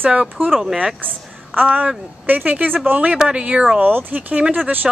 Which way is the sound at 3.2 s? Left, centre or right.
Right.